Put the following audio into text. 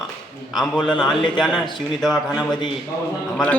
आंबोलन आणले त्यांना शिवनी दवाखान्यामध्ये आम्हाला.